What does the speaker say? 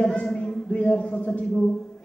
दशमी 2067 को।